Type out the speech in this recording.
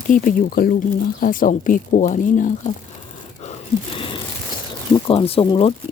ที่ไปอยู่กับลุงนะคะ 2 ปีกว่านี้นะคะ เมื่อก่อนส่งรถ